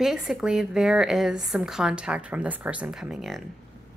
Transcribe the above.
Basically, there is some contact from this person coming in.